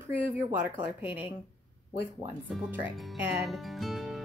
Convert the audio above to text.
Improve your watercolor painting with one simple trick. And